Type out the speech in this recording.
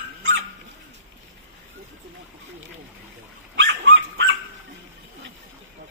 (no speech)